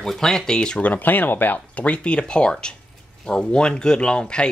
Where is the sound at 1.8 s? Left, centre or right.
Left.